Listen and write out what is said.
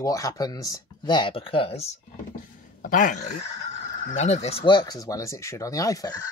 What happens there, because apparently none of this works as well as it should on the iPhone.